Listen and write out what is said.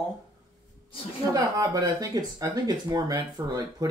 It's not that hot, but I think it's more meant for like putting.